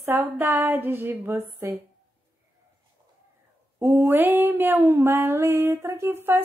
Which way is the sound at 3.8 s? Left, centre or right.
Right.